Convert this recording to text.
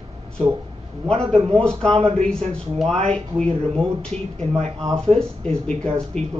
So one of the most common reasons why we remove teeth in my office is because people